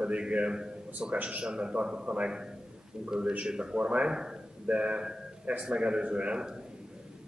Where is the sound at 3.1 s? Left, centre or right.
Right.